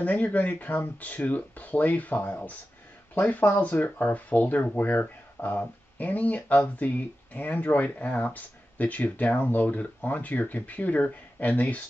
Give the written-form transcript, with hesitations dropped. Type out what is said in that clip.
And then you're going to come to Playfiles. Playfiles are a folder where any of the Android apps that you've downloaded onto your computer and they